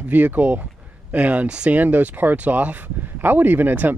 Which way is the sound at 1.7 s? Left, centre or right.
Right.